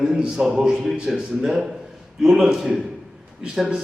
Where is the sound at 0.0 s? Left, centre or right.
Centre.